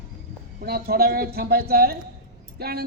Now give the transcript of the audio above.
पुन्हा थोडा वेळ थांबायचा आहे. त्यानंतर.